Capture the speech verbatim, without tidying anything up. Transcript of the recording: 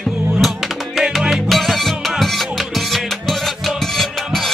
Seguro que no hay corazón más puro que el corazón de una madre.